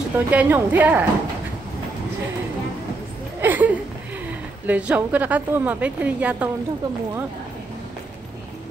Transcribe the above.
Tôi chơi nhung thế à? Lời dấu cái đó tôi mà bé thế gia tôn cho cái múa.